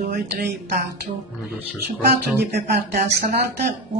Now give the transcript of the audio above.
2, 3, 4 și 4 de pe partea asta altă.